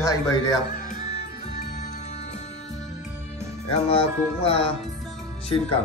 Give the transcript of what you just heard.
Hay bầy đẹp. Em cũng xin cảm.